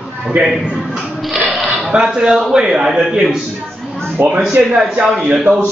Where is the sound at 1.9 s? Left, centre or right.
Centre.